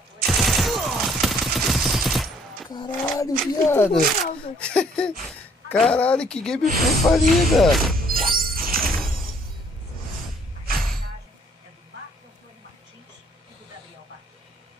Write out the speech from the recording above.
Caralho, viado. Caralho, que gameplay falida.